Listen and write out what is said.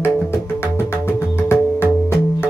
(no speech)